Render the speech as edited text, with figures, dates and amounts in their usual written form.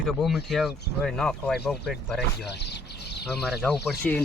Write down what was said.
તો બહુ મીઠી આવે, હવે ન ખવાય, બહુ પેટ ભરાઈ ગયું. હવે મારે જવું પડશે.